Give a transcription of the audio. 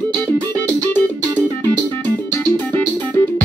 (no speech)